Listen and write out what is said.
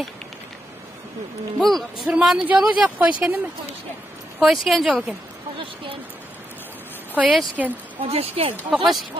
Бул Шурмандын жолу же Коишкендинби? Коишкен жолу экен. Коишкен. Кожошкен. Кокош.